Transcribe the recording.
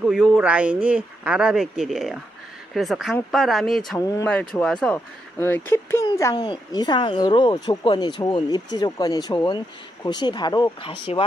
요 라인이 아라뱃길이에요. 그래서 강바람이 정말 좋아서 키핑장 이상으로 조건이 좋은, 입지 조건이 좋은 곳이 바로 가시와.